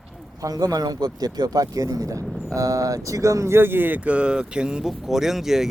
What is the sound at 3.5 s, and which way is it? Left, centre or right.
Speech, right.